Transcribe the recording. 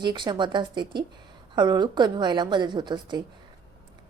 जी क्षमता असते ती हळूहळू कमी व्हायला मदत होत असते.